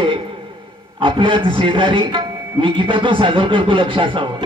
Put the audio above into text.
आपल्याच शेजारी मी गीतातून सादर करतो, लक्ष असावं.